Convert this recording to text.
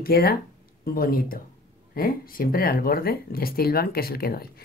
Queda bonito, ¿eh? Siempre al borde de Stilban, que es el que doy.